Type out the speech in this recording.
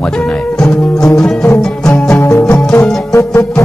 Ka jɔ n'a ye.